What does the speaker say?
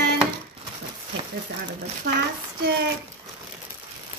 Let's take this out of the plastic.